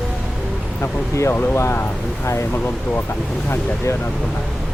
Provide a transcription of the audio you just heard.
นักท่องเที่ยวหรือว่าคนไทยมารวมตัวกันค่อนข้างจะเยอะนะทุกคนนะ